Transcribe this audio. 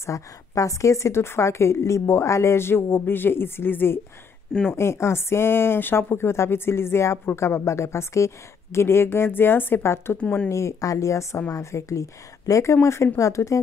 Sa. Paske si toutfwa ke li ba w alèji, ou oblije itilize nou ansyen shampoo ke ou t ap itilize a pou l kapab bagay. Paske gen de engredyan, se pa tout moun li ale ansanm avèk li. Lè ke mwen fin pran tout.